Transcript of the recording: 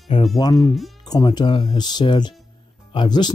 One commenter has said, I've listened